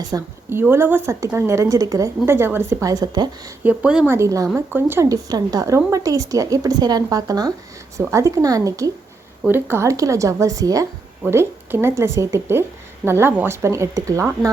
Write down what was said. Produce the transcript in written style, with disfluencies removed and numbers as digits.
பாயசம் எவ்வளவோ சத்துக்கள் நிறைஞ்சிருக்கிற இந்த ஜவ்வரிசி பாயசத்தை எப்போதும் மாதிரி இல்லாமல் கொஞ்சம் டிஃப்ரெண்ட்டாக ரொம்ப டேஸ்டியாக எப்படி செய்யலான்னு பார்க்கலாம். ஸோ அதுக்கு நான் அன்றைக்கி ஒரு 1/4 கிலோ ஜவ்வரிசியை ஒரு கிண்ணத்தில் சேர்த்துட்டு நல்லா வாஷ் பண்ணி எடுத்துக்கலாம்.